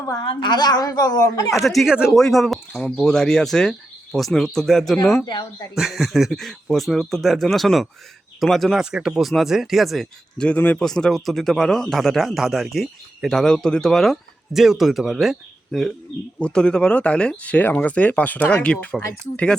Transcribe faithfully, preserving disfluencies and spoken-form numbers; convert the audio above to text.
আরে আমি পাবো, আমি। আচ্ছা ঠিক আছে, ওইভাবে। আমার বউ দাঁড়িয়ে আছে প্রশ্নের উত্তর দেওয়ার জন্য। প্রশ্নের উত্তর দেওয়ার জন্য। শোনো, তোমার জন্য আজকে একটা প্রশ্ন আছে, ঠিক আছে? যদি তুমি এই প্রশ্নটার উত্তর দিতে পারো, ধাঁধাটা, ধাঁধা আর কি, এই ধাঁধার উত্তর দিতে পারো, যে উত্তর দিতে পারবে, যে উত্তর দিতে পারো, তাহলে সে আমার কাছ থেকে পাঁচশো টাকা গিফট পাবে, ঠিক আছে?